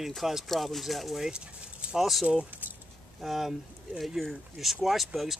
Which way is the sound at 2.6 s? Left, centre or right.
Right.